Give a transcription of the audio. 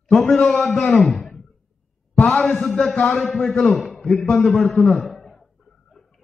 తొమ్మిదో వాగ్దానం, పారిశుద్ధ్య కార్మికులు ఇబ్బంది పడుతున్నారు.